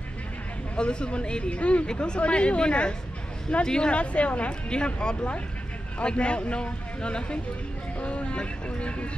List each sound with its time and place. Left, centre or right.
0.7 s speech: left